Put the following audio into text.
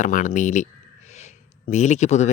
നീലി. നീലിക്ക് പൊതുവെ.